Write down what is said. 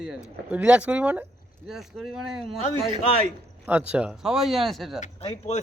Relax করি মানে? Relax করি মানে মদ খাই। আমি খাই। আচ্ছা। সবাই জানে সেটা। আমি।